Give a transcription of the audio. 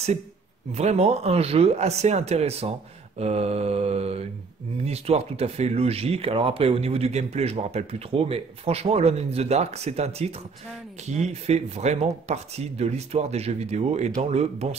C'est vraiment un jeu assez intéressant. Une histoire tout à fait logique. Alors après, au niveau du gameplay, je me rappelle plus trop, mais franchement, Alone in the Dark, c'est un titre qui fait vraiment partie de l'histoire des jeux vidéo et dans le bon